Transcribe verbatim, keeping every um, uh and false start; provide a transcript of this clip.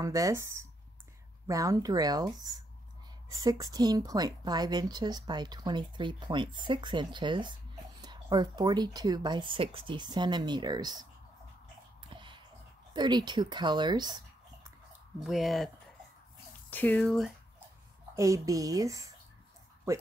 This round drills, sixteen point five inches by twenty-three point six inches, or forty-two by sixty centimeters. thirty-two colors with two A Bs, which